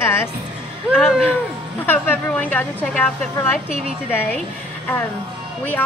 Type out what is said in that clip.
Us. I hope everyone got to check out Fit for Life TV today. We